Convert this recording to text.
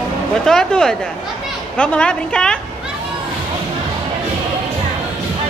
Botou, Duda? Botei. Vamos lá brincar?